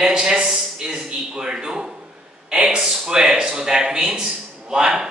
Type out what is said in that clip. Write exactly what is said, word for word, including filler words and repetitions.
L H S is equal to x square, so that means one.